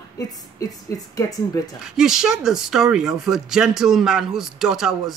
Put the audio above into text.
It's getting better. You shared the story of a gentleman whose daughter was